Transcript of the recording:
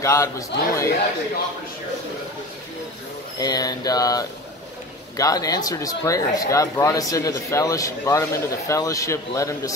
God was doing. And God answered his prayers. God brought us into the fellowship, brought him into the fellowship, led him to